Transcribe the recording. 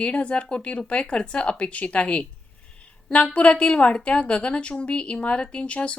1,500 कोटी रुपये खर्च अपेक्षित आहे. नागपुरातील वाढत्या गगनचुंबी इमारतींच्या.